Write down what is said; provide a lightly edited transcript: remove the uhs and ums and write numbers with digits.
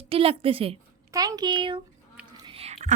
লাগতেছে। Thank you.